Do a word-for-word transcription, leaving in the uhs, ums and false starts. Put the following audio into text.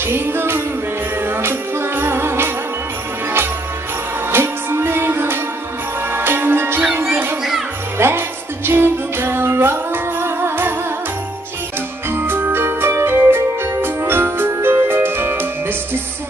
Jingle around the clock. Mix and mingle in the jingle. That's the Jingle Bell Rock. Mister